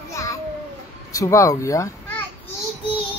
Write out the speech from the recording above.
सुबह हो गया।